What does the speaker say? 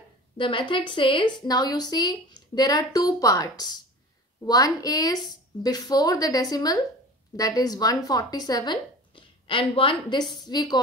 The method says, now you see there are two parts. One is before the decimal, that is 147, and one, this we call